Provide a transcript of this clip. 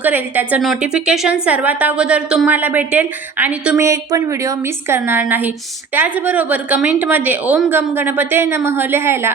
करेल त्याचं नोटिफिकेशन सर्वात अगोदर तुम्हाला भेटेल आणि तुम्ही एक पण व्हिडिओ मिस करणार नाही. त्याचबरोबर कमेंटमध्ये ओम गम गणपते नमः लिहायला.